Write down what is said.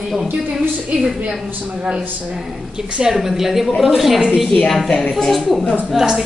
Και ότι εμείς ήδη δουλεύουμε σε μεγάλες. Και ξέρουμε δηλαδή από πρώτο χέρι τι γίνεται. Θα σας πούμε. Τα